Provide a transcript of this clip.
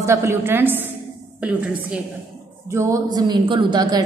The pollutants, pollutants के जो ज़मीन को आलूदा कर।